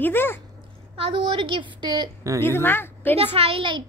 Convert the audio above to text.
இது? அது ஒரு gift. இதுமா? இது ஹைலைட்.